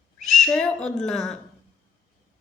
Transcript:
Ще одна.